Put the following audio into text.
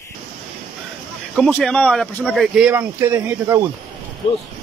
¿Cómo se llamaba la persona que llevan ustedes en este ataúd? Luz.